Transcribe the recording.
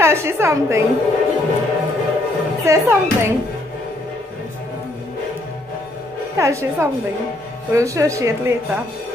Tell she something. Say something. Tell she something. We'll show she it later.